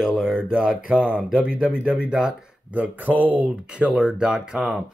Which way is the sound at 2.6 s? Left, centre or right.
Right.